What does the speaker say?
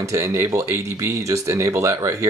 To enable ADB, you just enable that right here.